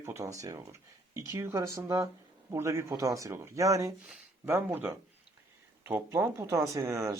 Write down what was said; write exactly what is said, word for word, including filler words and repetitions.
Potansiyel olur. İki yük arasında burada bir potansiyel olur. Yani ben burada toplam potansiyel enerji.